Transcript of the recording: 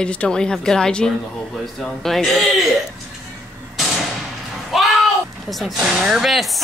They just don't want you to have good hygiene. Burn the whole place down. Like, wow! This makes me nervous.